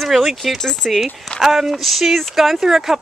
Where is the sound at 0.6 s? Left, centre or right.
Centre.